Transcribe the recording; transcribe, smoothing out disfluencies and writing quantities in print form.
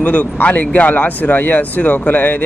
Mudug Cali Gacal Casir ayaa sidoo kale.